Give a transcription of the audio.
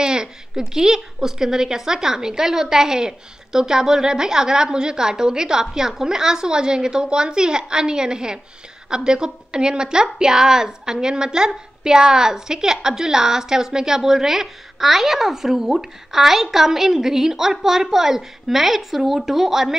हैं, क्योंकि उसके अंदर एक ऐसा केमिकल होता है। तो क्या बोल रहा है भाई, अगर आप मुझे काटोगे तो आपकी आंखों में आंसू आ जाएंगे। तो वो कौन सी है? अनियन है। अब देखो अनियन मतलब प्याज, अनियन मतलब प्याज, ठीक है। अब जो लास्ट है उसमें क्या बोल रहे हैं, I am a fruit, I come in green और पर्पल। मैं एक फ्रूट हूँ और मैं